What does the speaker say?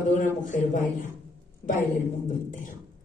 Una mujer baila, baila el mundo entero.